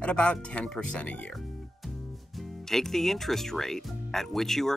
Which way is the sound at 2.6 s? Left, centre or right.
Centre.